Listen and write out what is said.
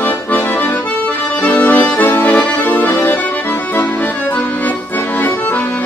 (no speech)